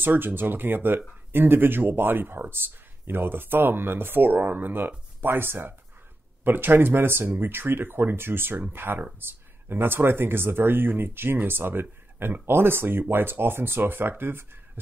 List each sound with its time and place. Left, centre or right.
0.0 s speech: right